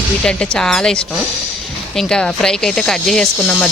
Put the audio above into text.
వీటంటే చాలా ఇష్టం. ఇంకా ఫ్రైకి అయితే కట్ చేసేసుకున్నాం.